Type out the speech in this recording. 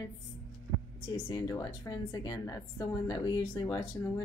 It's too soon to watch Friends again. That's the one that we usually watch in the winter.